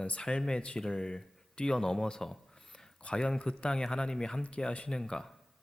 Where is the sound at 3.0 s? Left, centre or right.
Left.